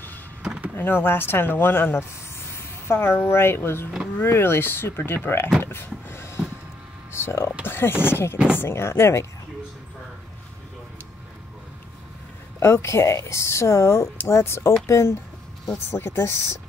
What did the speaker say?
I know last time the one on the far right was really super duper active. So I just can't get this thing out. There we go. Okay, so let's open, let's look at this.